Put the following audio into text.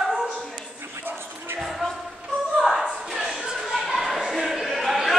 Наружности.